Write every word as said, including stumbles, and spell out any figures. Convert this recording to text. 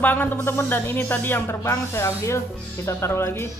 Terbangkan teman-teman, dan ini tadi yang terbang saya ambil, kita taruh lagi.